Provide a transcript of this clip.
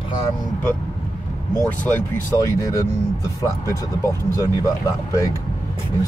Pan, but more slopey sided, and the flat bit at the bottom's only about that big. In